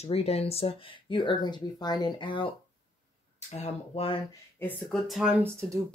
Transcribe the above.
Readings, you are going to be finding out one, it's a good times to do.